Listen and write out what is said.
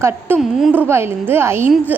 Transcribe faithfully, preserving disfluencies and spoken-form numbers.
கட்டு மூணு ரூபாயிலேருந்து ஐந்து.